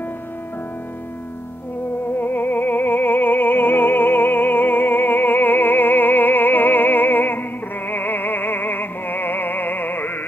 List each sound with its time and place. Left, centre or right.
2.1 s music: left